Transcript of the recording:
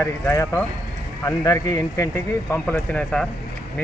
దయతో అందరికీ ఇంటింటికి పంపులు వచ్చినాయి సార్.